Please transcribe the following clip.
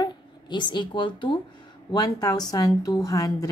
Is equal to 1,200.